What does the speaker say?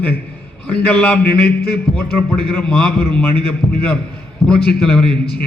அங்கெல்லாம் நினைத்து போற்றப்படுகிற மாபெரும் மனித புனிதர் புரட்சித் தலைவர் எம்ஜிஆர்.